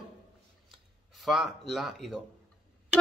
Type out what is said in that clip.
Fa, La y Do.